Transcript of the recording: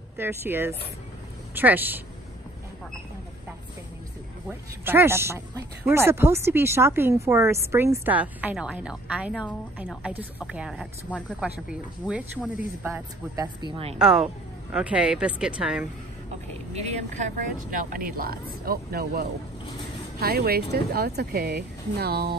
There she is. Trish. Amber, I found the best bathing suit. Which Trish, we're supposed to be shopping for spring stuff. I know, I know, I know, I know. I have just one quick question for you. Which one of these butts would best be mine? Oh, okay. Biscuit time. Okay, medium coverage. No, I need lots. Oh, no, whoa. High-waisted. Oh, it's okay. No.